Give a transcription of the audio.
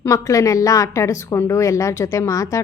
ಮಕ್ಕಳನ್ನೆಲ್ಲ ಆಟಾಡಿಸ್ಕೊಂಡು ಎಲ್ಲರ ಜೊತೆ.